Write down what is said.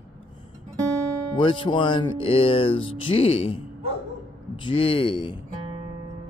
Which one is G? G.